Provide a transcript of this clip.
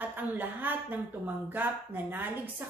At ang lahat ng tumanggap na nalig sa